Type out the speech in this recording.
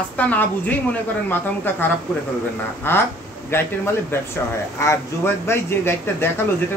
রাস্তা না বুঝেই মনে করেন মাথা মুথা খারাপ করে ফেলবেন না। আর গাইটের মালে ব্যবসা হয়। আর জোবায়েদ ভাই যে গাইডটা দেখালো, যেটার